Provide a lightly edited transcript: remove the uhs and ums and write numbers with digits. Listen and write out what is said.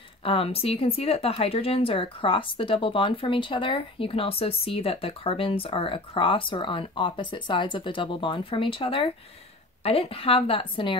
So you can see that the hydrogens are across the double bond from each other. You can also see that the carbons are across or on opposite sides of the double bond from each other. I didn't have that scenario.